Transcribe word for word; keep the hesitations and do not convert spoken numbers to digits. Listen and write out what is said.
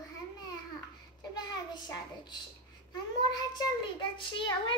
很美哈。这边还有个小的齿，然后摸它这里的齿也会。